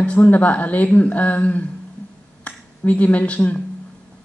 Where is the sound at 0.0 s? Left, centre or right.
Left.